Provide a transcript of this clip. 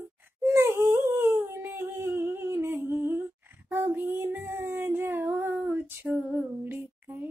नहीं नहीं नहीं, अभी ना जाओ छोड़ कर।